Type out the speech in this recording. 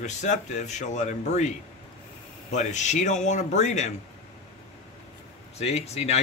Receptive, she'll let him breed. But if she don't want to breed him, see now.